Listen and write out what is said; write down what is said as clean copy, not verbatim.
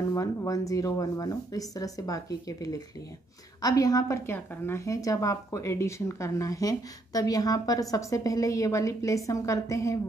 1 1 1 0 1 1 0, इस तरह से बाकी के भी लिख लिए। अब यहाँ पर क्या करना है, जब आपको एडिशन करना है तब यहाँ पर सबसे पहले ये वाली प्लेस हम करते हैं।